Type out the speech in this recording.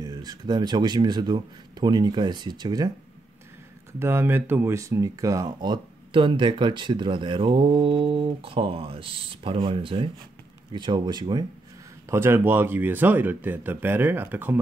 그 다음에 적으시면서도 돈이니까 S 있죠, 그죠? 그 다음에 또 뭐 있습니까? 어떤 대가를 치더라도 at all costs 발음하면서 이렇게 적어보시고, 더 잘 뭐하기 위해서 이럴 때 the better 앞에 컴마.